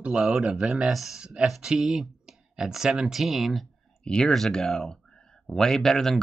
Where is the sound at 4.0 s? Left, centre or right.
Centre.